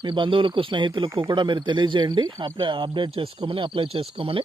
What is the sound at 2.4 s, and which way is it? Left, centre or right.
Speech, right.